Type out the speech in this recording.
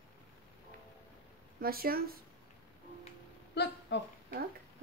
Mushrooms? Look. Oh. Look.